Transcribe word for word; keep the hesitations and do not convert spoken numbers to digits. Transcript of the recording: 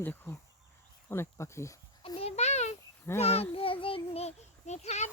দেখো অনেক পাখি। হ্যাঁ।